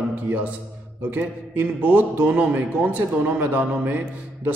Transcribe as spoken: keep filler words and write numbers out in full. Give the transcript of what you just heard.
किया। Okay, in both, दोनों में, कौन से दोनों मैदानों में? द.